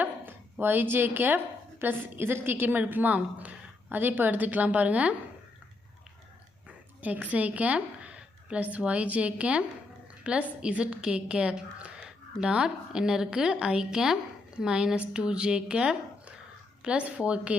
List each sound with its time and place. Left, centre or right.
0.0 s a sound: right
1.8 s a woman's voice: right
6.7 s a woman's voice: right